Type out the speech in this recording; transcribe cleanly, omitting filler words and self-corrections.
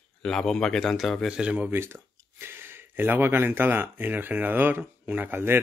La bomba que tantas veces hemos visto. El agua calentada en el generador, una caldera.